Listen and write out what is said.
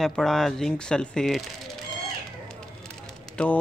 है पड़ा है जिंक सल्फेट। तो।